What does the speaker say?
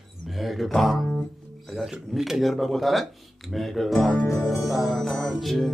መግባ አያችሁ፣ የሚቀየርበት ቦታ ላይ መግባት መውጣታችን።